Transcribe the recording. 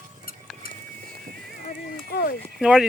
কই?